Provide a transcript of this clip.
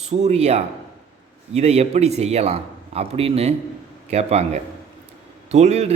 சூர்யா இதை எப்படி செய்யலாம் அப்படின்னு கேட்பாங்க. தொழில்.